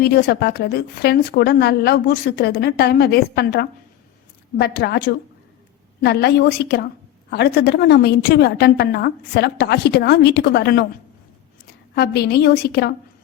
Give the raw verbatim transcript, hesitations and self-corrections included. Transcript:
வீடியோஸை பார்க்குறது, ஃப்ரெண்ட்ஸ் கூட நல்லா ஊர் சுற்றுறதுன்னு டைமை வேஸ்ட் பண்ணுறான். பட் ராஜு நல்லா யோசிக்கிறான். அடுத்த தடவை நம்ம இன்டர்வியூ அட்டன் பண்ணால் செலக்ட் ஆகிட்டு தான் வீட்டுக்கு வரணும் அப்படின்னு யோசிக்கிறான்.